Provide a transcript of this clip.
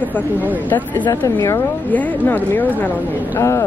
The fucking horse. Is that the mural? Yeah, no, the mural's not on there. Oh.